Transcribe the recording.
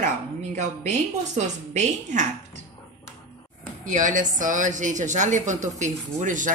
Um mingau bem gostoso, bem rápido. E olha só, gente, já levantou fervura, já.